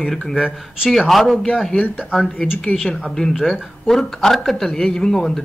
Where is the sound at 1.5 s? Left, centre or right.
Centre.